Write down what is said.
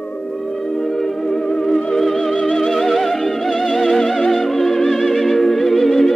(no speech)